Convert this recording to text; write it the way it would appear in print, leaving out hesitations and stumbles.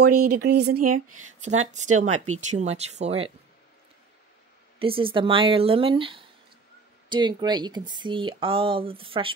40 degrees in here, so that still might be too much for it. This is the Meyer lemon. Doing great. You can see all of the fresh